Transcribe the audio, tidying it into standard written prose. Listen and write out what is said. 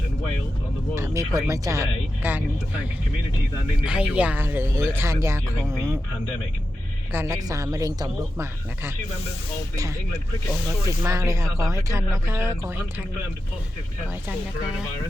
มีผลมาจากการ ให้ยาหรือทานยาของ การรักษามะเร็งต่อมลูกหมากนะคะ ค่ะโอ้รถติดมากเลยค่ะ ขอให้ทันนะคะ ขอให้ทัน ขอให้ทันนะคะ